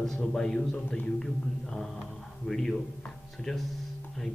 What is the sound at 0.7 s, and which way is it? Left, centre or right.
Speech, left.